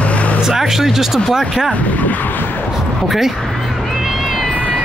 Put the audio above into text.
It's actually just a black cat. Okay.